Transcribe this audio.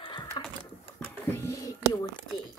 You a D.